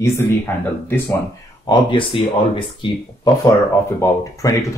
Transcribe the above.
easily handle this one. Obviously, always keep a buffer of about 20 to